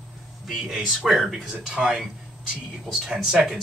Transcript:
BA squared, because at time t equals 10 seconds,